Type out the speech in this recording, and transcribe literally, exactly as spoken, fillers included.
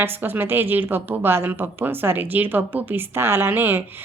Snacks కోసం అయితే జీడిపప్పు, బాదం పప్పు, సారీ జీడిపప్పు, పిస్తా, అలానే.